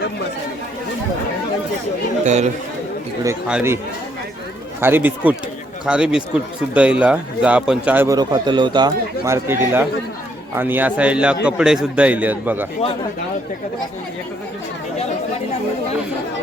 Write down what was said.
तर इकडे खारी खारी बिस्कुट सुद्धा येईल, जा आपण चाय बरोबर खातलो होता मार्केटीला. आणि या साईडला कपडे सुद्धा येईल आहेत बघा.